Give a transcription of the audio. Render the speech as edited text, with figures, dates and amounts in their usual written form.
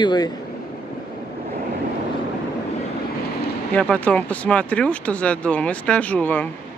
Я потом посмотрю, что за дом, и скажу вам.